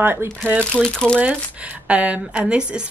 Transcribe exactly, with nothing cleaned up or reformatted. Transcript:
Slightly purpley colours, um, and this is